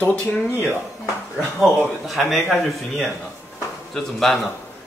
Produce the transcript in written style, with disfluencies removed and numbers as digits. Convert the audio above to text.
都听腻了，然后还没开始巡演呢，这怎么办呢？